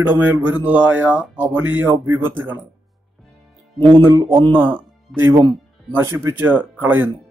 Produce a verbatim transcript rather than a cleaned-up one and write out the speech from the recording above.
മേൽ വരുന്നതായ ആ വലിയ വിപത്തുകൾ മൂന്നിൽ ഒന്ന് ദൈവം നശിപ്പിച്ച് കളയുന്നു.